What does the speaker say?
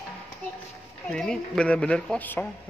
Nah, ini benar-benar kosong.